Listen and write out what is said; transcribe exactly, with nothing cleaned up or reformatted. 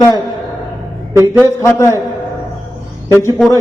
आहेत, ते इथेच खात आहेत, त्यांची पोरं.